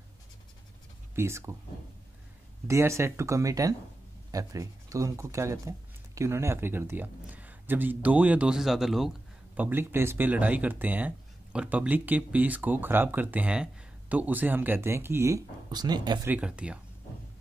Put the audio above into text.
Piece को, they are said to commit an affray. तो उनको क्या कहते हैं कि उन्होंने एफ्रे कर दिया। जब दो या दो से ज़्यादा लोग पब्लिक प्लेस पे लड़ाई करते हैं और पब्लिक के पीस को ख़राब करते हैं तो उसे हम कहते हैं कि ये उसने एफ्रे कर दिया।